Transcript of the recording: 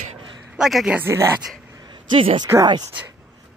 Like I can't see that. Jesus Christ.